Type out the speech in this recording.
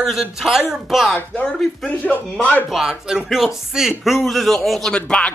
Entire box. Now we're going to be finishing up my box, and we will see whose is the ultimate box.